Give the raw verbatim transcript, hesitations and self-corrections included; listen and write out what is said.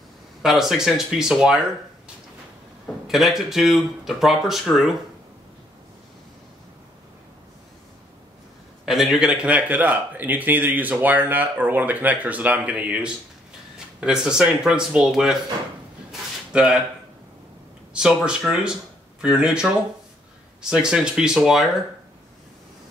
About a six inch piece of wire. Connect it to the proper screw, and then you're gonna connect it up. And you can either use a wire nut or one of the connectors that I'm gonna use. And it's the same principle with the silver screws for your neutral, six inch piece of wire.